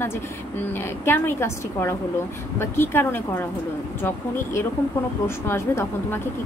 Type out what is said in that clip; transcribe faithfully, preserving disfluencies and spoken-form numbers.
যে কেন এই কাজটি করা হলো বা কী কারণে করা হলো। যখনই এরকম কোনো প্রশ্ন আসবে, তখন তোমাকে কি